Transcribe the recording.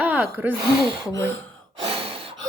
Так, роздмухувай.